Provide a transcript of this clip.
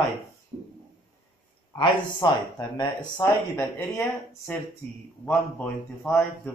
عايز ال side. طب ما ال side يبقى ال area 31.5.